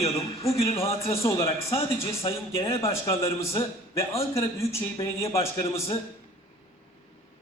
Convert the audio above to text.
Bugünün hatırası olarak sadece Sayın Genel Başkanlarımızı ve Ankara Büyükşehir Belediye Başkanımızı.